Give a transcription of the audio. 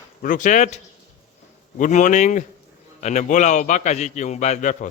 વૃક્ષેઠ, good morning. અને બોલાવો બાકાજી કે હું બહાર બેઠો.